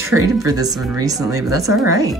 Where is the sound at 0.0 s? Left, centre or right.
Centre.